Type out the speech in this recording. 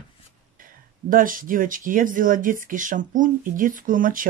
Дальше, девочки, я взяла детский шампунь и детскую мочалку.